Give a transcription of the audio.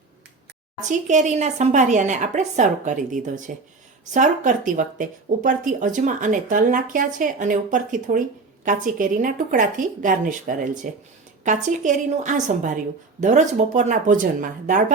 કાચી કેરીના સંભારિયાને આપણે સર્વ કરી દીધો છે. સર્વ કરતી વખતે ઉપરથી અજમા અને તલ નાખ્યા છે અને ઉપરથી થોડી કાચી કેરીના ટુકડાથી ગાર્નિશ કરેલ છે. કાચી કેરીનું આ સંભાર્યું દરરોજ બપોરના ભોજનમાં દાળ.